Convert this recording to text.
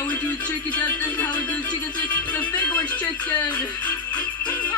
We do chicken. This is how we do chicken. The big orange chicken.